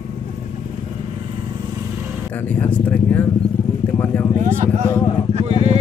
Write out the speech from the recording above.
Kita lihat strike-nya, ini teman yang di sebelah.